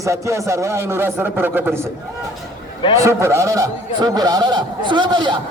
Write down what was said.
Sathya sir 500 ரூபாய் சிறப்பு ரொக்க பரிசு. சூப்பர் அடடா, சூப்பர் அடடா, சூப்பர்யா.